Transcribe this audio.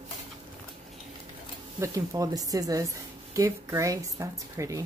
Looking for the scissors. Give grace, that's pretty.